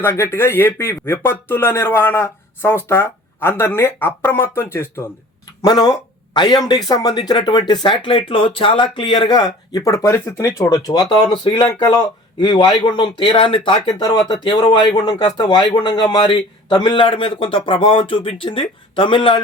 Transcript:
తగ్గట్టుగా ఏపీ విపత్తుల నిర్వహణ సంస్థ అందరినీ అప్రమత్తం చేస్తోంది. మనం ఐఎండికి సంబంధించినటువంటి శాటిలైట్లో చాలా క్లియర్గా ఇప్పటి పరిస్థితిని చూడొచ్చు. వాతావరణం శ్రీలంకలో ఈ వాయుగుండం తీరాన్ని తాకిన తర్వాత తీవ్ర వాయుగుండం కాస్త వాయుగుండంగా మారి తమిళనాడు మీద కొంత ప్రభావం చూపించింది. తమిళనాడు.